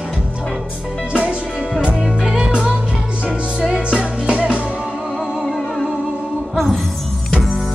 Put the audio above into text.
也许你会陪我看细水长流。